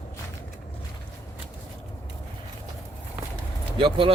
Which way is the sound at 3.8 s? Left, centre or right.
Right.